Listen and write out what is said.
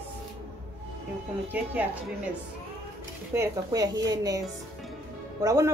Reba ukuntu keke yacu iba imeze, ikwereka ko yahiye neza. Urabona.